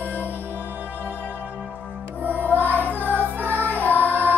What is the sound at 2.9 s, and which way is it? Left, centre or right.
Music, right.